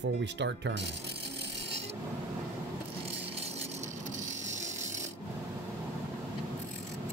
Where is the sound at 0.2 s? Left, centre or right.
Right.